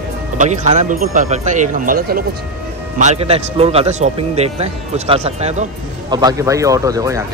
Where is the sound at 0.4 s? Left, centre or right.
Right.